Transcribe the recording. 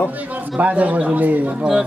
बाजा बज्यूले अब।